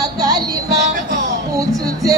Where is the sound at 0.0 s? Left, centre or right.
Centre.